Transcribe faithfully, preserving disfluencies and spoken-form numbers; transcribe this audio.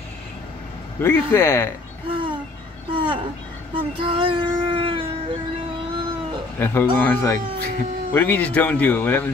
Look at that. I'm tired. That Pokemon's like, what if you just don't do it? What happens?